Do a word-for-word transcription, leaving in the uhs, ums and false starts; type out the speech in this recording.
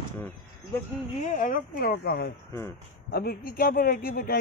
हम्म। लेकिन ये अलग तरह का है। हम्म। अब इसकी क्या वैरायटी बताई।